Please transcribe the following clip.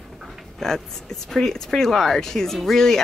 It's pretty large. He's really